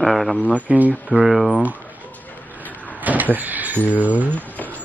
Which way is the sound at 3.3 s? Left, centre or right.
Right.